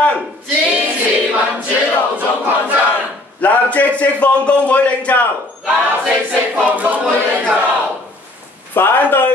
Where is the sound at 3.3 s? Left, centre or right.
Left.